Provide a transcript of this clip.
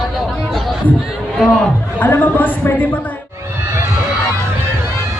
Oh, alam mo boss, pwede pa tayo.